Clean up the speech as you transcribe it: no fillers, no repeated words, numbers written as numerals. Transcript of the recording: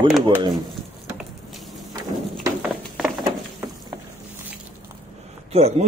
Выливаем. Так, ну.